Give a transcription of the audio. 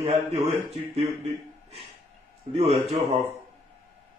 年6月6月9号。